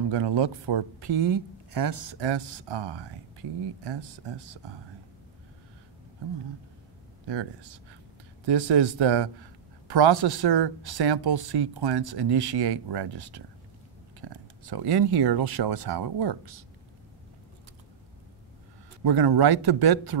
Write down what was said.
I'm going to look for PSSI. PSSI. Come on. There it is. This is the Processor Sample Sequence Initiate Register. Okay. So in here, it'll show us how it works. We're going to write to bit